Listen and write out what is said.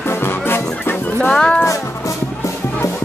Nara.